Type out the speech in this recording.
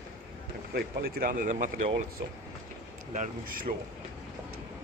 Jag kan klippa lite grann i det materialet så lär det nog slå.